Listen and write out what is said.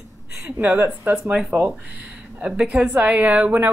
No, that's my fault. Because I when I